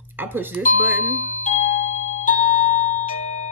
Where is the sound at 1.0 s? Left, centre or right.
Left.